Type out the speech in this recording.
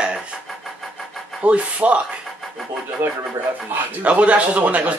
Holy fuck. I'm not gonna remember half of this shit. Elbow Dash is the one that goes.